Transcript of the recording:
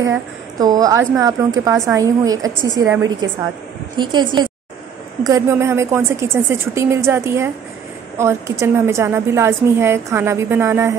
है। तो आज मैं आप लोगों के पास आई हूँ एक अच्छी सी रेमेडी के साथ, ठीक है जी। गर्मियों में हमें कौन से किचन से छुट्टी मिल जाती है और किचन में हमें जाना भी लाजमी है, खाना भी बनाना है।